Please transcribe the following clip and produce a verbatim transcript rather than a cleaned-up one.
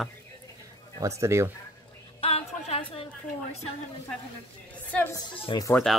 What's the deal? Um, four thousand, four, seven hundred, five hundred, seven. Give me four thousand.